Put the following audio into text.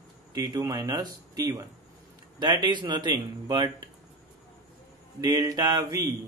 T2 minus T1. That is nothing but delta V.